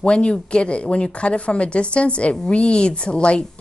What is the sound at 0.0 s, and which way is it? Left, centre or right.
A woman's voice, centre.